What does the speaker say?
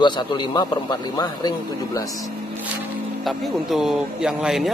215/45 ring 17. Tapi untuk yang lainnya